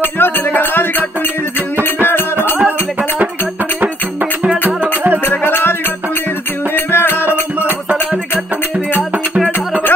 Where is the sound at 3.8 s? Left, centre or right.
Right.